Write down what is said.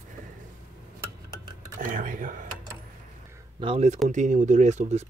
There we go. Now let's continue with the rest of this.